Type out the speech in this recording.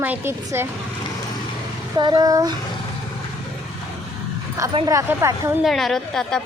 माहितीच आहे. तर आपण राख्या पाठवून देणार आहोत आता.